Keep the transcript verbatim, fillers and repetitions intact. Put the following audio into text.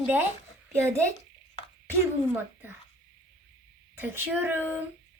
De bir adet pil bulunmakta. Takıyorum.